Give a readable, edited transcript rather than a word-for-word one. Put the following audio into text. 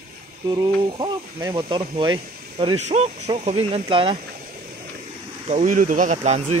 Turu khawp mai motor hnuai ri hrawk hrawk khawpin kan tlan a, ka ui lutuk a ka tlan zui.